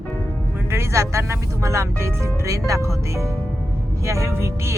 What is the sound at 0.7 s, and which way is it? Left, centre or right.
Speech, right.